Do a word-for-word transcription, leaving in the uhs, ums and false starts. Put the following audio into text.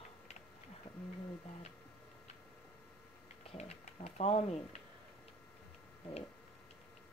That hurt me really bad. Okay, now follow me. Wait.